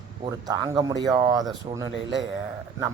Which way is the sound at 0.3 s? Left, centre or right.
Centre.